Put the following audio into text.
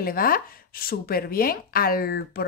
Le va súper bien al